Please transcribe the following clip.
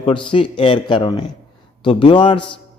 করছি এর কারণে। তো ভিউয়ার্স,